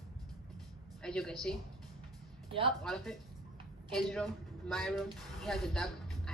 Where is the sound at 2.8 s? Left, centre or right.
Centre.